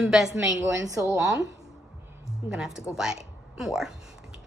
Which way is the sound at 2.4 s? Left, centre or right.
Centre.